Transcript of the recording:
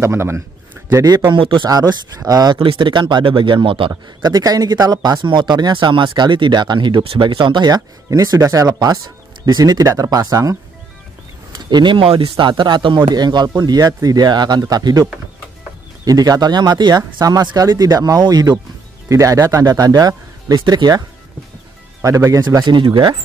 Teman-teman. Jadi pemutus arus kelistrikan pada bagian motor. Ketika ini kita lepas, motornya sama sekali tidak akan hidup. Sebagai contoh ya, ini sudah saya lepas, di sini tidak terpasang. Ini mau di starter atau mau di engkol pun dia tidak akan tetap hidup. Indikatornya mati ya, sama sekali tidak mau hidup. Tidak ada tanda-tanda listrik ya. Pada bagian sebelah sini juga.